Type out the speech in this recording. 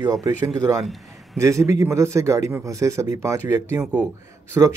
Operation के दौरान JCB की मदद से गाड़ी में फंसे सभी 5 व्यक्तियों को सुरक्षित।